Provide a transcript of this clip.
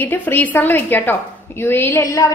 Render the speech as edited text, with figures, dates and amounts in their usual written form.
ഇത് ഫ്രീസറിൽ വെക്കുക കേട്ടോ. UAE എല്ലാവരും.